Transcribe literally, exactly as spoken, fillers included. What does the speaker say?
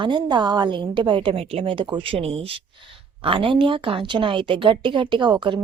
ఆనంద వాళ్ళ ఇంటి బయట మెట్ల మీద కూర్చుని అనన్య, కాంచన అయితే గట్టి గట్టిగా ఒకరి.